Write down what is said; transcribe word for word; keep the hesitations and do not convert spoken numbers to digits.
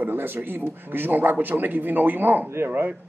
For the lesser evil, because you gonna rock with your nigga if you know he wrong. Yeah, right.